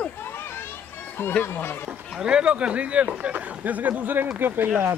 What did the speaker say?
अरे तो किसी के किसके दूसरे के क्यों पेड़ लगा?